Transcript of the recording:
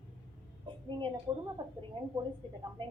நீங்க என்ன கொடுமைப்படுத்துறீங்கன்னு போலீஸ் கிட்ட கம்ப்ளைண்ட்.